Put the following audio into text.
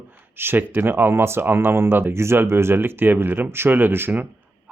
şeklini alması anlamında da güzel bir özellik diyebilirim. Şöyle düşünün.